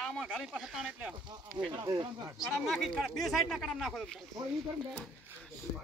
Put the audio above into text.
આમાં ઘાલી પાસે તાણ એટલે કડામ નાખી, બે સાઈડના કડામ નાખો તમે.